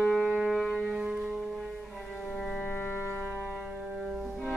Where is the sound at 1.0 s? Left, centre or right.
Centre.